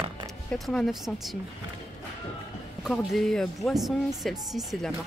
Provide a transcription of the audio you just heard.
89 centimes. Encore des boissons, celle-ci c'est de la marque.